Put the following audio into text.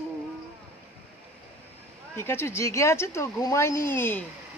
Pikachu জেগে আছে তো, ঘুমায়নি।